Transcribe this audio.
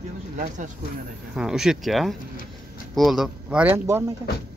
Lak chachib qo'ygan ekan. Ha, o'sha yerga. Bo'ldi. Variant bormi aka?